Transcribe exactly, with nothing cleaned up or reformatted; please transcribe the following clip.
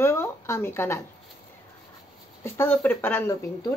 Nuevo a mi canal. He estado preparando pintura.